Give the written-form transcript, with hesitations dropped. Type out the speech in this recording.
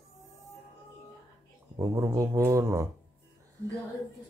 Bubur-bubur no. Enggak.